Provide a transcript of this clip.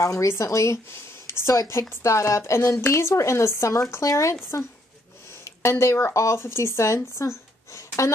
Recently. So I picked that up. And then these were in the summer clearance, and they were all 50 cents. And